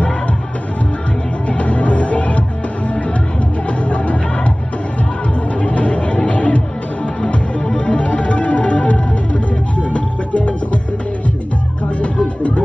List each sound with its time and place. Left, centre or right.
1.5 s music: left
3.6 s music: left
5.6 s music: left
7.2 s music: left
12.0 s music: left